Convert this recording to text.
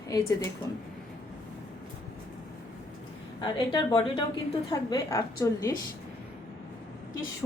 এই যে দেখুন, আর এটার বডিটাও কিন্তু থাকবে 48। কি।